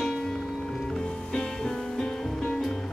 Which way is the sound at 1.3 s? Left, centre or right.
Centre.